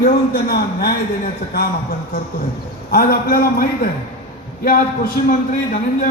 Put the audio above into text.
घेऊन त्यांना न्याय देण्याचं काम आपण करतोय. आज आपल्याला माहीत आहे की आज कृषी मंत्री धनंजय.